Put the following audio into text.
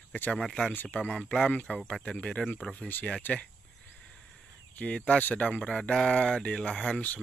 Kecamatan Simpang Mamplam, Kabupaten Bireuen, Provinsi Aceh. Kita sedang berada di lahan.